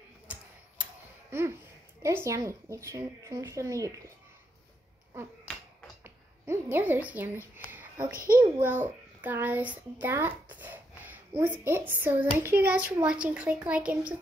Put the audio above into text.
That was yummy. Drink some of your juice. That was yummy. Okay, well, guys, that was it. So thank you guys for watching. Click like and subscribe.